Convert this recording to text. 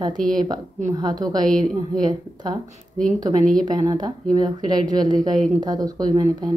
साथ ही ये हाथों का ये था रिंग, तो मैंने ये पहना था। ये मेरा ऑक्सीडाइज ज्वेलरी का रिंग था, तो उसको भी मैंने पहना।